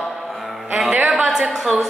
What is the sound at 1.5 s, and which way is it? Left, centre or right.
Speech, centre.